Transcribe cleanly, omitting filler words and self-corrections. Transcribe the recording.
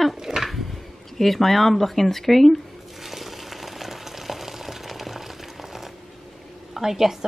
Oh, excuse my arm blocking the screen. I guess the